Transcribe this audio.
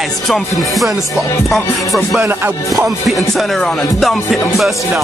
It's jumping, the furnace got a pump for a burner. I will pump it and turn around and dump it and burst it out.